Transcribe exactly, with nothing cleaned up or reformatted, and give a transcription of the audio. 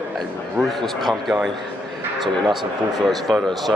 A ruthless pump going, so we're nice and full for those photos. So.